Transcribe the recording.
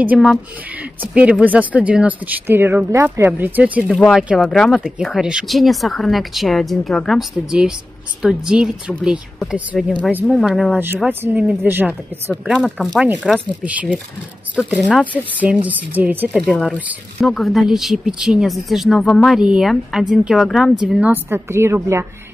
Видимо, теперь вы за 194 рубля приобретете 2 килограмма таких орешков. Печенье сахарное к чаю 1 килограмм 109 рублей. Вот я сегодня возьму мармелад жевательный медвежата 500 грамм от компании «Красный пищевик» 113,79. Это Беларусь. Много в наличии печенья затяжного «Мария» 1 килограмм 93 рубля.